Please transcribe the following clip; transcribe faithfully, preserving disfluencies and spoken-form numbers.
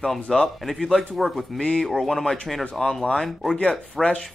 thumbs up. And if you'd like to work with me or one of my trainers online or get fresh,